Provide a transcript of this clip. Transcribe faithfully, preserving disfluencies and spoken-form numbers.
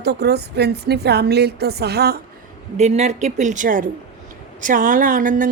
ఒకరోజు ఫ్రెండ్స్ని ఫ్యామిలీతో సహా డిన్నర్కి పిలిచారు. చాలా ఆనందంగా.